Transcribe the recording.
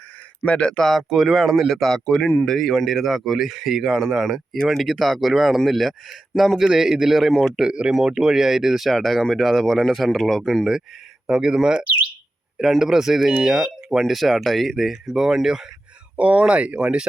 മറ്റേ താക്കോല് വേണമെന്നില്ല, താക്കോലുണ്ട്. ഈ വണ്ടിയുടെ താക്കോല് ഈ കാണുന്നതാണ്. ഈ വണ്ടിക്ക് താക്കോല് വേണമെന്നില്ല. നമുക്കിത് ഇതിൽ റിമോട്ട് വഴിയായിട്ട് ഇത് സ്റ്റാർട്ടാക്കാൻ പറ്റും. അതേപോലെ തന്നെ സെൻട്രൽ ലോക്ക് ഉണ്ട്. നമുക്കിതുമേ രണ്ട് പ്രസ് ചെയ്ത് കഴിഞ്ഞാൽ വണ്ടി സ്റ്റാർട്ടായി. ഇത് ഇപ്പോൾ വണ്ടി ഓണായി. വണ്ടി.